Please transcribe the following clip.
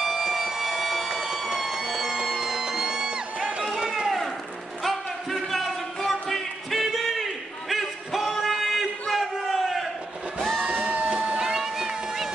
And the winner of the 2014 TV is Corey Frederick!